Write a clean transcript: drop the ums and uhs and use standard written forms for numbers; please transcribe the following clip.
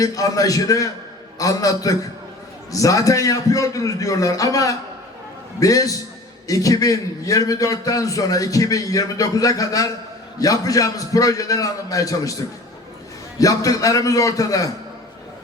Anlayışını anlattık. Zaten yapıyordunuz diyorlar ama biz 2024'ten sonra 2029'a kadar yapacağımız projeleri anlatmaya çalıştık. Yaptıklarımız ortada.